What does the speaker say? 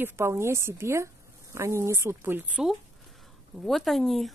И вполне себе они несут пыльцу. Вот они.